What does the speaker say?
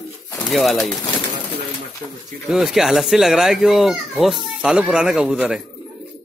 ये वाला ये तो उसकी हालत से लग रहा है कि वो बहुत सालों पुराना कबूतर है।